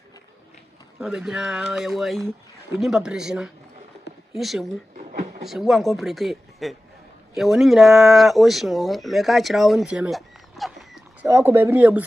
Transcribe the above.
Na ɔbɛgyina yɛwɔ ayi wedi mpapresi no yi sɛwu sɛwu ankɔ prete. Yɛwɔ ne nyinaa ocean wɔ hɔ. Mɛka akyerɛ wo ntie me. Sɛ wakɔ baabi ne yɛbu.